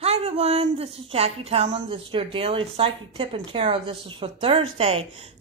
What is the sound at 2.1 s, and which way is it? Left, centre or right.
Speech, right.